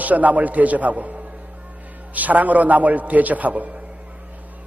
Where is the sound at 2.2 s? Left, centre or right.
Right.